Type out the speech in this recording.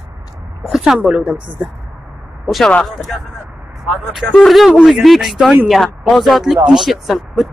Xursand bo'luvdim sizdan o'sha vaqtda. Tupurdim O'zbekistonga, ozodlik eshitsin.